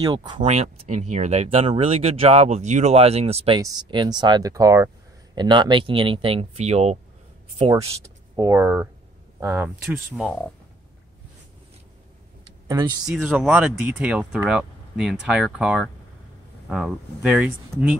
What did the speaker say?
Feel cramped in here. They've done a really good job with utilizing the space inside the car and not making anything feel forced or too small. And then you see there's a lot of detail throughout the entire car. Very neat.